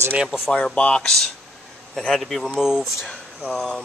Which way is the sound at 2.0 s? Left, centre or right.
Centre.